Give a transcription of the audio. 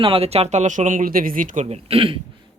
আমাদের চারতলা শোরুমগুলোতে ভিজিট করবেন।